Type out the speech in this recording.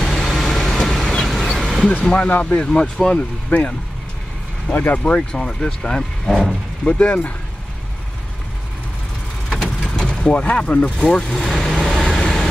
This might not be as much fun as it's been. I got brakes on it this time. But then what happened, of course, is